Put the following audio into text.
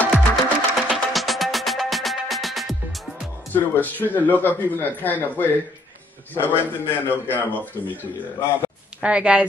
So they were treating the local people in a kind of way. I went in there and they were kind of rough to me too, yeah. All right, guys.